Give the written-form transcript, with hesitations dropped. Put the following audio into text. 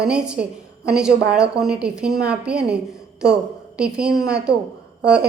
બને છે અને જો બાળકોને ટિફિનમાં આપીએ ને તો ટિફિનમાં તો.